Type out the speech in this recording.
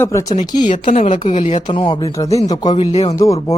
பிரச்சனைக்கு எத்தனை விளக்குகள் ஏற்றணும் அப்படின்றது இந்த கோவிலே வந்து ஒரு போர்டு.